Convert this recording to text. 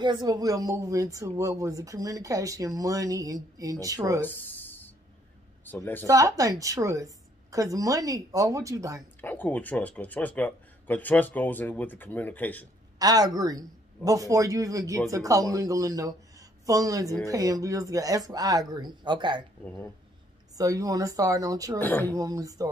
Guess what we'll move into? What was the communication, money, and trust. So next, So I think trust, cause money, or what you think? I'm cool with trust, cause trust goes in with the communication. I agree. Before you even get to commingling the funds and paying bills, that's what I agree. Okay. Mm-hmm. So you want to start on trust, or you want me to start?